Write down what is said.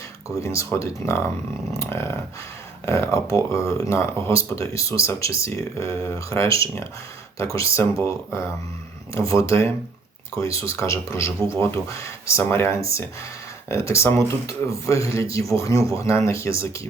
Коли він сходить на Господа Ісуса в часі хрещення, також символ води, коли Ісус каже про живу воду в Самарянці. Так само тут в вигляді вогню, вогненних язиків.